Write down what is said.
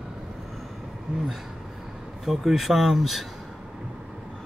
Doggery Farms.